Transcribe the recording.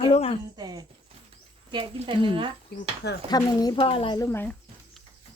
ลูกอ่ะ แกะกินแต่เนื้อ กินข้าว ทำอย่างนี้เพราะอะไรรู้ไหม?